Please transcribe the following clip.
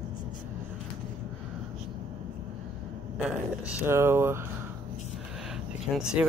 Alright, so you can see.